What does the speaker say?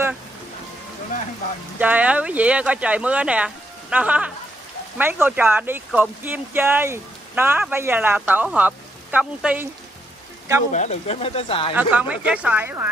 Trời ơi quý vị ơi, coi trời mưa nè. Đó, mấy cô trò đi cồn chim chơi. Đó, bây giờ là tổ hợp công ty công bẻ được cái mấy trái xoài. Còn mấy trái xoài.